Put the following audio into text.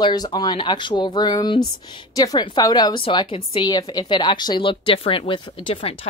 On actual rooms, different photos, so I can see if it actually looked different with different types.